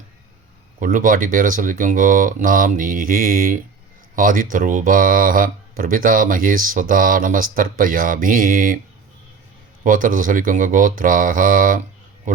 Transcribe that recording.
கொள்ளுப்பாட்டி பேரை சொல்லிக்கோங்கோ. நாம் நீஹி ஆதித்தரூபாக பிரபிதாமகி ஸ்வதா நமஸ்தர்ப்பயாமி. கோத்திரத்தை சொல்லிக்கோங்க. கோத்ராக.